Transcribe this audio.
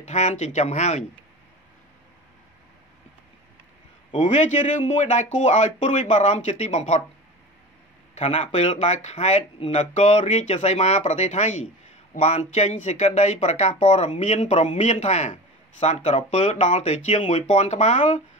ដ្ឋានចិញ្ចឹមហើយ។ វាជារឿងមួយដែលគួរឲ្យព្រួយបារម្ភជាទីបំផុត ខណៈពេលដែលខេត្តនគររាជសីមាប្រទេសថៃ បានចេញសេចក្តីប្រកាសព័ត៌មានព្រមានថា សត្វក្រពើដល់ទៅជាង1000ក្បាល។